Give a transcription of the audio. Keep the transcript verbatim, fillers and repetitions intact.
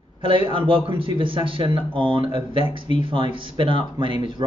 Hello and welcome to the session on a VEX V five spin up. My name is